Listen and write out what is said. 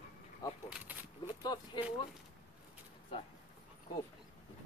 Apur. قبضتو فتحي هو. صح. Coupe.